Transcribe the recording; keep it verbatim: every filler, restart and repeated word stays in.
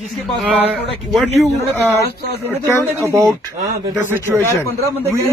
Uh, what you uh, tell about the situation? We.